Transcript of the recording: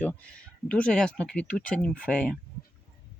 Дуже рясно квітуча німфея.